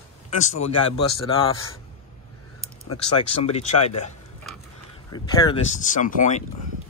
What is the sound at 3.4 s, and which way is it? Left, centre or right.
Speech, centre.